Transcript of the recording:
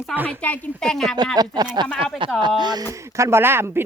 เศร้าหายใจกินแตงงามๆอยู่ แสดงเขามาเอาไปก่อน คันบ่ล่ามพี่